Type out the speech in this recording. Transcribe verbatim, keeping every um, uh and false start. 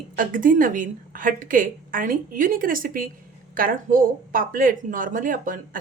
अगदी नवीन, हटके आणि युनिक रेसिपी. कारण हो, पापलेट नॉर्मली आपण.